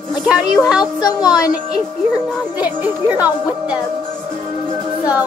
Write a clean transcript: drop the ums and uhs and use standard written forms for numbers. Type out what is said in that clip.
Like, how do you help someone if you're not there, if you're not with them? So.